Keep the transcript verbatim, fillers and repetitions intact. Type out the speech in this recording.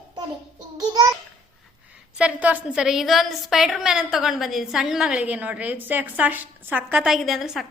ಸರಿ, ತೋರಿಸ್ತೀನಿ ಸರಿ. ಇದೊಂದು ಸ್ಪೈಡರ್ ಮ್ಯಾನ್ ಅಂತ ತೊಗೊಂಡು ಬಂದಿದ್ದು ಸಣ್ಣ ಮಗಳಿಗೆ ನೋಡ್ರಿ. ಸಖತ್ತಾಗಿದೆ ಅಂದ್ರೆ.